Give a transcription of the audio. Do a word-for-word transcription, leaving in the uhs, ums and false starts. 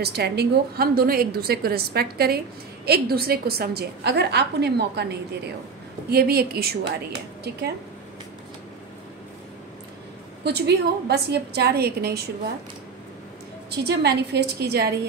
Understanding हो, हम दोनों एक दूसरे को रिस्पेक्ट करें, एक दूसरे को समझें। अगर आप उन्हें मौका नहीं दे रहे हो, ये भी एक इशू आ रही है, ठीक है। कुछ भी हो, बस ये चाह रहे एक नई शुरुआत, चीज़ें मैनिफेस्ट की जा रही है।